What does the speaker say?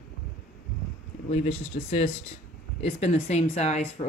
I believe it's just a cyst. It's been the same size for